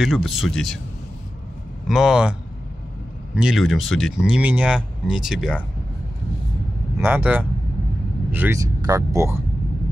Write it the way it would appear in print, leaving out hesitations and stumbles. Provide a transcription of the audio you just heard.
Любят судить. Но не людям судить, ни меня, ни тебя. Надо жить как Бог.